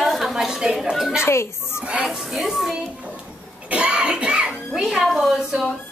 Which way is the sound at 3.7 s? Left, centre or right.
Right.